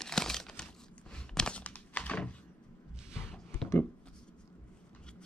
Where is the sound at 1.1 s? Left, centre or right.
Centre.